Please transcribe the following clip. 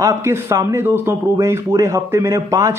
आपके सामने दोस्तों प्रूव है। इस पूरे हफ्ते मैंने 5